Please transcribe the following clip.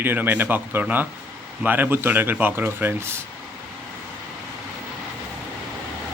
Video நம்ம என்ன பார்க்க போகிறோம்னா மரபு தொடர்கள் பார்க்குறோம் ஃப்ரெண்ட்ஸ்.